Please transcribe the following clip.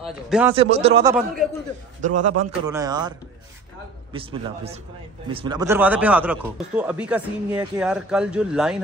ध्यान से दरवाजा बंद करो ना यार। बिस्मिल्लाह बिस्मिल्लाह, अब दरवाजे पे हाथ रखो। दोस्तों अभी का सीन ये है कि यार कल जो लाइन।